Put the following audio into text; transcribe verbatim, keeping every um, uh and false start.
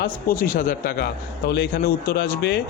পঁচিশ হাজার টাকা। তাহলে এখানে উত্তর আসবে।